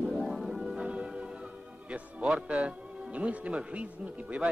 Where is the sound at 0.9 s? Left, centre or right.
Right.